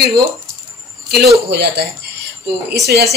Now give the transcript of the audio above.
फिर वो किलो हो जाता है। तो इस वजह से।